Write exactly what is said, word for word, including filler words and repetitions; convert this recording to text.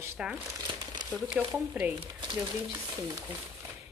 Tá? Tudo que eu comprei, deu vinte e cinco.